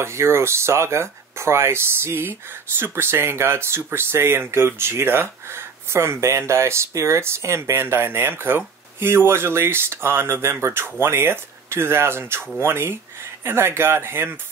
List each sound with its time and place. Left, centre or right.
0.0 s speech: right